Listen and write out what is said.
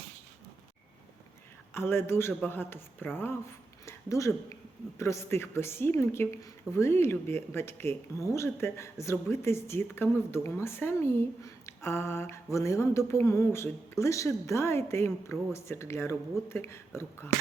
Але дуже багато вправ, дуже простих посібників ви, любі батьки, можете зробити з дітками вдома самі. А вони вам допоможуть. Лише дайте їм простір для роботи руками.